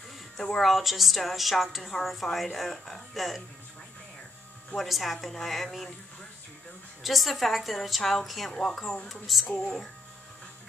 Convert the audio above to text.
That we're all just shocked and horrified that what has happened. I mean, just the fact that a child can't walk home from school.